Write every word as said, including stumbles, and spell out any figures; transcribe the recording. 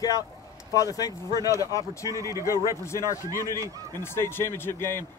Out. Father, thank you for another opportunity to go represent our community in the state championship game.